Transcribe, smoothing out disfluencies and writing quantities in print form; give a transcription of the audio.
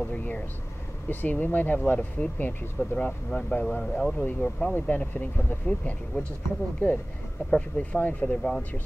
Older years. You see, we might have a lot of food pantries, but they're often run by a lot of elderly who are probably benefiting from the food pantry, which is perfectly good and perfectly fine for their volunteer.